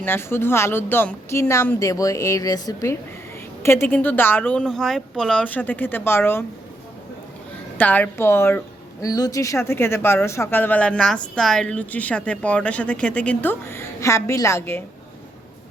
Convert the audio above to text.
না শুধু আলুর দম, কি নাম দেব এই রেসিপির? খেতে কিন্তু দারুণ হয়। পোলাওর সাথে খেতে পারো, তারপর লুচির সাথে খেতে পারো, সকালবেলা নাস্তায় লুচির সাথে পরোটার সাথে খেতে কিন্তু হ্যাভি লাগে।